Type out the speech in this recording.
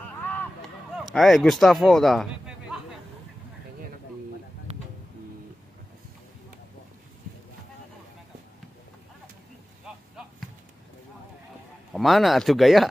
Hai Gustavo dah. Kemana atuh gaya?